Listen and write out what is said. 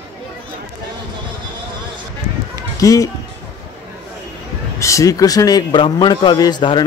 कि श्री कृष्ण एक ब्राह्मण का वेश धारण।